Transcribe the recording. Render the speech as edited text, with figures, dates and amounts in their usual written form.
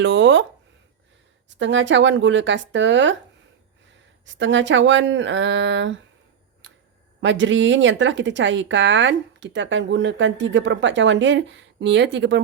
Telur, setengah cawan gula kasta, setengah cawan margarin yang telah kita cairkan. Kita akan gunakan 3/4 cawan dia ni ya, 3/4.